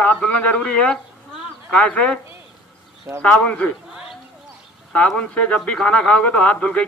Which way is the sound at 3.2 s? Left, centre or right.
Centre.